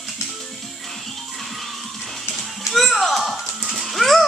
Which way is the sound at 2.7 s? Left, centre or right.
Centre.